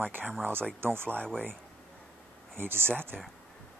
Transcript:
My camera, I was like, don't fly away. And he just sat there.